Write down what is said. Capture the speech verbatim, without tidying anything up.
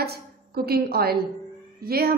Cooking oil. ये हम।